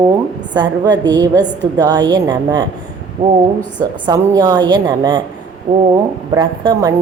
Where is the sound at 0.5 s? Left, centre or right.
Centre.